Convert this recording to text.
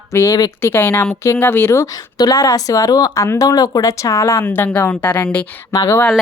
ఏ వ్యక్తికైనా. ముఖ్యంగా వీరు తులారాశి వారు అందంలో కూడా చాలా అందంగా ఉంటారండి. మగవాళ్ళ.